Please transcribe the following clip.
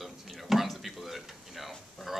You know, run to the people that, you know, are